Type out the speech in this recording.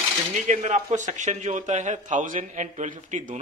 Chimney के अंदर आपको सक्शन जो होता है 1000 एंड 1250 दोनों।